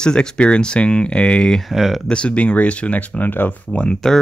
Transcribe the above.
This is being raised to an exponent of 1/3.